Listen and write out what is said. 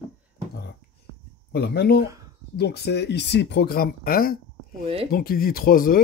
Voilà. Voilà, maintenant, donc c'est ici programme 1. Ouais. Donc il dit 3 heures.